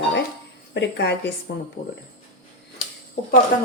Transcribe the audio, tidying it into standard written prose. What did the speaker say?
ഒരു 1/4 ടീസ്പൂൺ ഉപ്പ് ഇടും. ഉപ്പൊക്കെ.